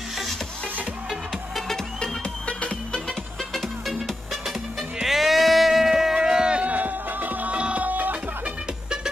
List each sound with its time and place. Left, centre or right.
2.4 s music: left
5.0 s a sound: centre
6.5 s music: right
7.5 s music: right